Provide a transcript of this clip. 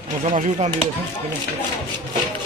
মশা মাছিও টান দিয়েছেন।